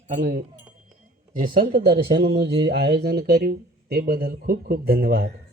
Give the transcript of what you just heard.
અને જે સંત દર્શનનું જે આયોજન કર્યું તે બદલ ખૂબ ખૂબ ધન્યવાદ.